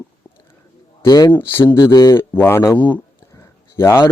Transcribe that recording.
தேன் சிந்துதே வானம், யார்.